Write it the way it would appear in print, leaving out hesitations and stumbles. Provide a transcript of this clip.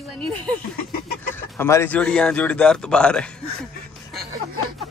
हमारी जोड़ी यहाँ जोड़ीदार तो बाहर है।